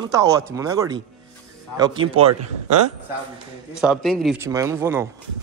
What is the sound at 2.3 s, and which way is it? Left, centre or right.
Speech, right.